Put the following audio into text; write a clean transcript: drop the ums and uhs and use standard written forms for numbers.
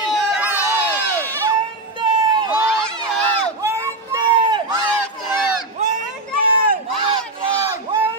Vande Mataram! Vande Mataram! Vande Mataram!